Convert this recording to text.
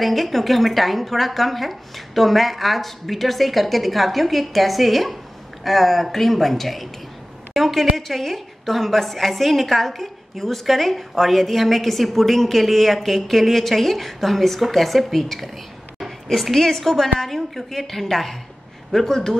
करेंगे क्योंकि हमें टाइम थोड़ा कम है, तो मैं आज बीटर से ही करके दिखाती हूँ कि कैसे ये क्रीम बन जाएगी। के लिए चाहिए तो हम बस ऐसे ही निकाल के यूज़ करें, और यदि हमें किसी पुडिंग के लिए या केक के लिए चाहिए तो हम इसको कैसे बीट करें। इसलिए इसको बना रही हूँ क्योंकि ये ठंडा है, बिल्कुल दूध।